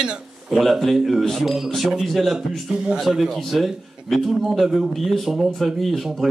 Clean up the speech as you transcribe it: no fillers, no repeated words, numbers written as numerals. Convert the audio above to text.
On l'appelait, si on disait la puce, tout le monde savait qui c'est, mais tout le monde avait oublié son nom de famille et son prénom.